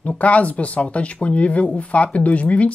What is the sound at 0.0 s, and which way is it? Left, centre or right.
Speech, left.